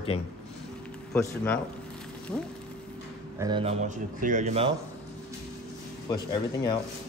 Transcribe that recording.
Push them out. And then I want you to clear out your mouth. Push everything out.